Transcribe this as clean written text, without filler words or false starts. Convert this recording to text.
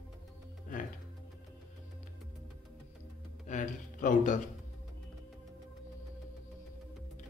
Add router.